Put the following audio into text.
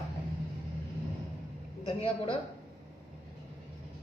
धनिया पाउडर।